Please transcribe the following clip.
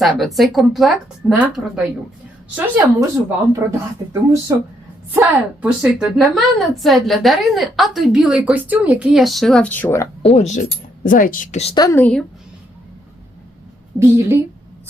Себе цей комплект не продаю. Що ж я можу вам продати? Тому що це пошито для мене, це для Дарини, а той білий костюм, який я шила вчора. Отже, зайчики, штани білі.